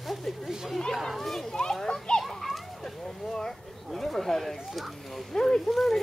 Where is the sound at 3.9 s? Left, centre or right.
Centre.